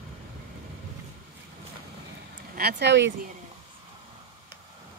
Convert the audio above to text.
And that's how easy it is.